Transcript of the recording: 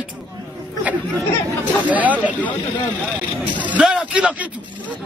Bei ya kila kitu.